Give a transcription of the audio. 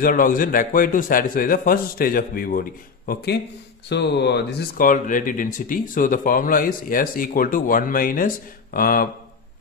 Dissolved oxygen required to satisfy the first stage of BOD. Okay, so this is called relative density. So the formula is S equal to 1 minus